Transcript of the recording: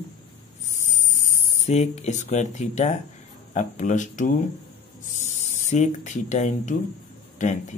Sec square theta uh plus 2 sec theta into tan theta।